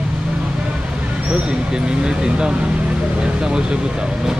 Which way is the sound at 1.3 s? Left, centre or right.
Right.